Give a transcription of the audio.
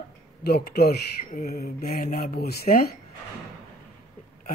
Doktor Berna Buse.